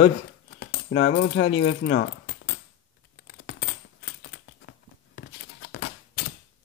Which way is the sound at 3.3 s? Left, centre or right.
Left.